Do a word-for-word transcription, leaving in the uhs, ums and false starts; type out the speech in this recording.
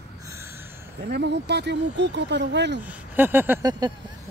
Tenemos un patio muy cuco, pero bueno.